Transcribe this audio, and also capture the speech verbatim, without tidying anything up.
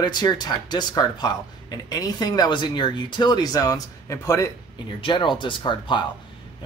It to your attack discard pile, and anything that was in your utility zones and put it in your general discard pile.